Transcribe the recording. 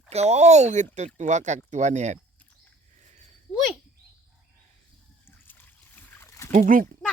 โอ้คือตัวกักตัวเนี่ย อุ้ย ปุกลุก